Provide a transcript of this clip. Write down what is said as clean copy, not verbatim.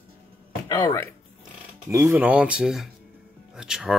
All right, moving on to the Charizard.